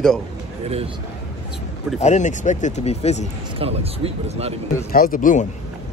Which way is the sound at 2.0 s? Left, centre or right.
Left.